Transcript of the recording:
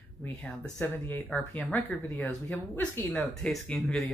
We have the 78 RPM record videos. We have whiskey note tasting videos.